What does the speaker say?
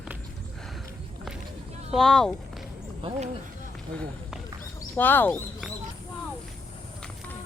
Wow. Wow.